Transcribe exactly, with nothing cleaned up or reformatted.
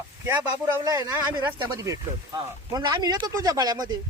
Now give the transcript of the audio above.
त्या बाबूरावला आहे ना आम्ही रस्त्यामध्ये भेटलो. हा. म्हणलं आम्ही येतो तुझ्या बाळ्यामध्ये.